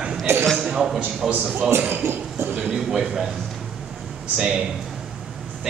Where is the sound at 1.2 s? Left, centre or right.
Centre.